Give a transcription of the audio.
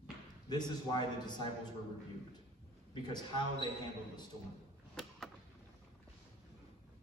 This is why the disciples were rebuked, because how they handled the storm.